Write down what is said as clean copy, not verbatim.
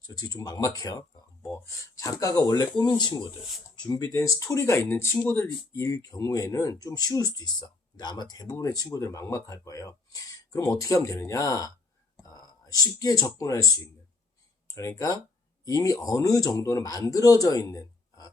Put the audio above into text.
솔직히 좀 막막해요. 뭐 작가가 원래 꿈인 친구들, 준비된 스토리가 있는 친구들일 경우에는 좀 쉬울 수도 있어. 근데 아마 대부분의 친구들은 막막할 거예요. 그럼 어떻게 하면 되느냐? 쉽게 접근할 수 있는, 그러니까 이미 어느 정도는 만들어져 있는.